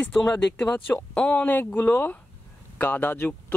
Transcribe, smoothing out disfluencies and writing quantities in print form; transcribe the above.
তোমরা দেখতে পাচ্ছ অনেকগুলো কাদাযুক্ত।